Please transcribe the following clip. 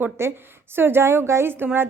করতে। সো যাই হোক গাইস, তোমরা।